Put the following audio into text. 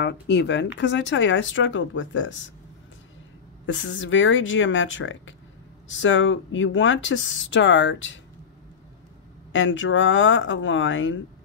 Even, because I tell you, I struggled with this. This is very geometric. So you want to start and draw a line.